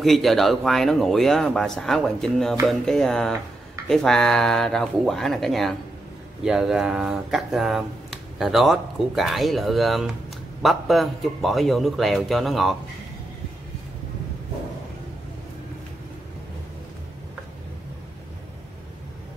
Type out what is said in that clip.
Khi chờ đợi khoai nó nguội á, bà xã Hoàng Chinh bên cái pha rau củ quả nè cả nhà. Giờ cắt cà rốt, củ cải lại bắp á, chút bỏ vô nước lèo cho nó ngọt.